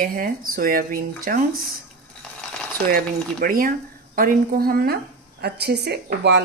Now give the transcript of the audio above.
यह है soybean chunks, soybean की बड़ियाँ, और इनको हम ना अच्छे से उबाल।